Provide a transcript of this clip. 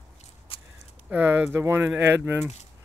The one in Edmond.